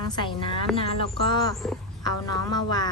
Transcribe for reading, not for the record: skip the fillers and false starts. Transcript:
ใส่น้ำนะ แล้วก็เอาน้องมาวาง